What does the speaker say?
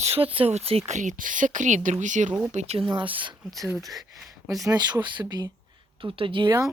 Що це оцей кріт? Це кріт, друзі, робить у нас. Оце от знайшов собі тут ділянку.